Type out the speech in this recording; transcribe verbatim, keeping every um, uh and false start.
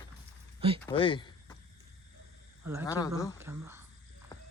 ಓಯ್. ಯಾರು ಅದು? ಕ್ಯಾಮ್ರಾ.